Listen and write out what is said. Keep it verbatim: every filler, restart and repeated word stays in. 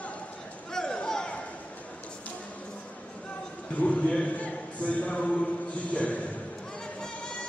Türkiye Seytanur Çiçek.